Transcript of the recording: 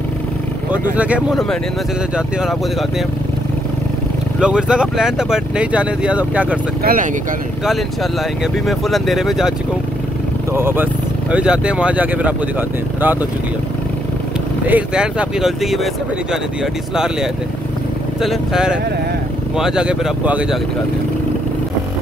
और दूसरा क्या है मोनूमेंट। इनमें से जाते हैं और आपको दिखाते हैं। लोग विरसा का प्लान था बट नहीं जाने दिया, तो अब क्या कर सकते हैं। कल आएंगे, कल आएंगे, कल इंशाल्लाह आएंगे। अभी मैं फुल अंधेरे में जा चुका हूँ, तो बस अभी जाते हैं वहाँ जाके फिर आपको दिखाते हैं। रात हो चुकी है। एक जैन साहब की गलती की वजह से हमें नहीं जाने दिया, DSLR ले आए थे। चलें खैर है, वहाँ जाके फिर आपको आगे जाके दिखाते हैं।